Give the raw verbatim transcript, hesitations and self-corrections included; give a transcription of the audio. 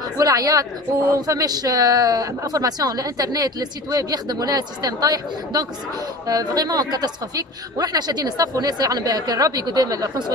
ولا عياط وما فماش information، لا انترنت لا site web يخدم ولا système طايح، donc vraiment catastrophique. ونحن شادين الصف وناس يعلم بها كان ربي قدام القنصليه.